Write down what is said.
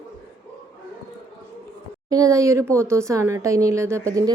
പിന്നെ ഇതാ ഈ ഒരു പോത്തോസാണ് കേട്ടോ ഇനിയുള്ളത്. അപ്പോൾ ഇതിന്റെ